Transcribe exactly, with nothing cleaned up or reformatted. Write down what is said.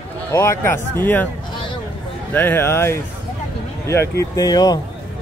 Ó a casquinha, dez reais. E aqui tem, ó.